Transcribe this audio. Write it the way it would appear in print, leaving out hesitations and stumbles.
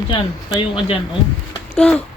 Dyan, tayo ka dyan, oh. Go.